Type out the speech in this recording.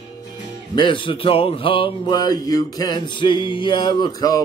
Mistletoe hung where you can see every couple.